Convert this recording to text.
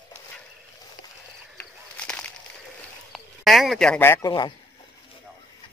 Án nó tràn bạc luôn rồi.